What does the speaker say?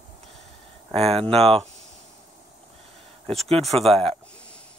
And it's good for that.